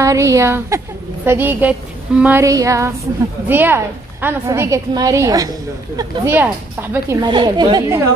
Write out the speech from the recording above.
ماريا صديقة ماريا زياد، أنا صديقة ماريا زياد، صاحبتي ماريا الجديدة.